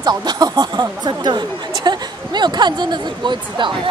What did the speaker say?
找到，真的，没有看真的是不会知道。